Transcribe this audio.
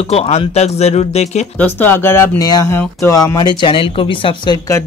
को अंत तक जरूर देखें। दोस्तों अगर आप नया हो तो हमारे चैनल को भी सब्सक्राइब कर।